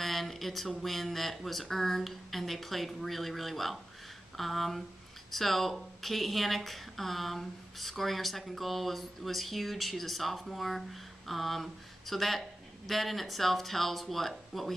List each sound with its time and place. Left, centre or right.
0.0 s speech: centre